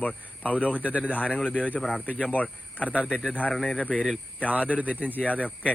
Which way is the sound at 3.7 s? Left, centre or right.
Left.